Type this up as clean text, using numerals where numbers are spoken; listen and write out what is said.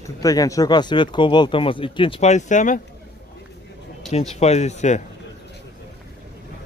Degan cho'ka svet Cobaltimiz ikkinchi pozitsiyami? Ikkinchi pozitsiya.